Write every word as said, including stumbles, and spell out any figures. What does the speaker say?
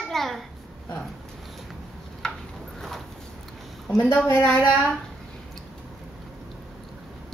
了。嗯，我们都回来了。